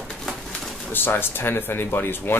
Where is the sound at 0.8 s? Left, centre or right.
Left.